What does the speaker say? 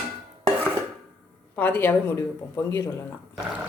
பாதியாகவே மூடி வைப்போம், பொங்கிடும் இல்லைன்னா.